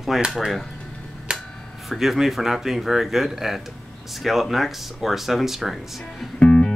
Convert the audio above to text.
Playing for you. Forgive me for not being very good at scallop necks or 7 strings.